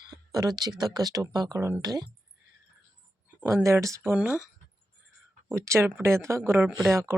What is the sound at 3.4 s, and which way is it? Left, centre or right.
Speech, right.